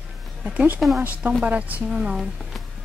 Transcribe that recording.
Tem uns que eu não acho tão baratinho, não.